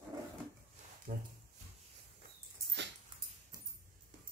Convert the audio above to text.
Đây.